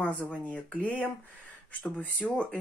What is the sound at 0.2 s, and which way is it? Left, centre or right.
Speech, left.